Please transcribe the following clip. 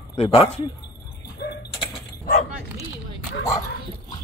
They bite you? They bite me, like.